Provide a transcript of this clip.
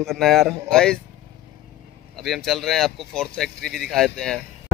करना यार। गाइस अभी हम चल रहे हैं, आपको फोर्थ फैक्ट्री भी दिखा देते हैं।